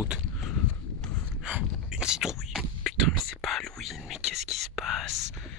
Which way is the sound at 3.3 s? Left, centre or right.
Centre.